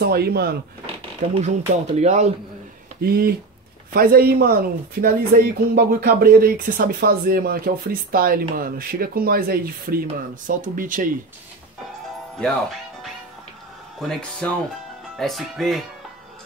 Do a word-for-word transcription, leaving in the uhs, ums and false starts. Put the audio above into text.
Aí, mano. Tamo juntão, tá ligado? E faz aí, mano. Finaliza aí com um bagulho cabreiro aí que você sabe fazer, mano. Que é o freestyle, mano. Chega com nós aí de free, mano. Solta o beat aí. Yo. Conexão S P.